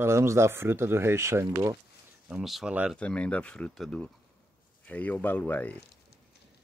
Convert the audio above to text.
Falamos da fruta do rei Xangô, vamos falar também da fruta do rei Obaluaê.